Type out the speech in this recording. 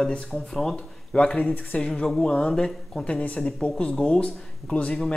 Desse confronto. Eu acredito que seja um jogo under, com tendência de poucos gols. Inclusive o